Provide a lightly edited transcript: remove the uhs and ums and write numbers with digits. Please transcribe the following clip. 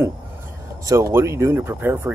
So what are you doing to prepare for